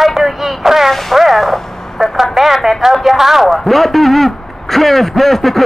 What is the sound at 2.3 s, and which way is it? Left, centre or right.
A man's voice, centre.